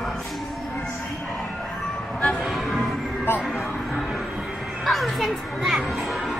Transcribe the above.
棒子先出来。